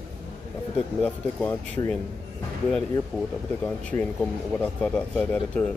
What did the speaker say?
I have to take one train. Going to the airport, I have to take one train come over that side of the